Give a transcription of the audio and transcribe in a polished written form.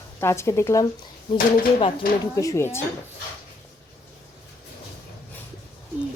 তো আজকে দেখলাম নিজে নিজেই বাথরুমে ঢুকে শুয়েছি।